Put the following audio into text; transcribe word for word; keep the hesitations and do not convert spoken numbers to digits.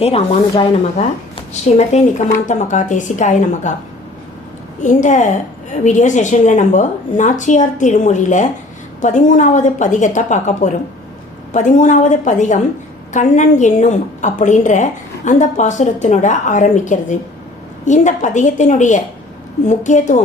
ராமானுஜாய நமகா. ஸ்ரீமதே நிகமாந்த மகா தேசிகாய நமகா. இந்த வீடியோ செஷனில் நம்ம நாச்சியார் திருமொழியில் பதிமூணாவது பதிகத்தை பார்க்க போகிறோம். பதிமூணாவது பதிகம் கண்ணன் என்னும் அப்படின்ற அந்த பாசுரத்தினோட ஆரம்பிக்கிறது. இந்த பதிகத்தினுடைய முக்கியத்துவம்.